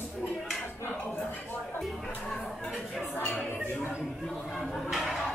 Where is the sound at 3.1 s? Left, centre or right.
Left.